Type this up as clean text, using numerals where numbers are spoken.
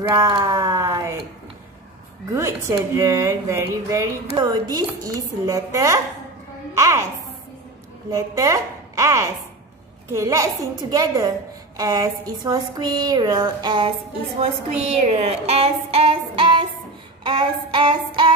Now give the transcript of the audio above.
Right. Good children. Very, very good. This is letter S. Letter S. Okay, let's sing together. S is for squirrel. S is for squirrel. S, S, S. S, S,